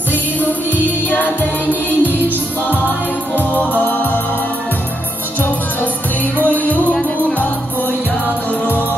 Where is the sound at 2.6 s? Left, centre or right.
Left.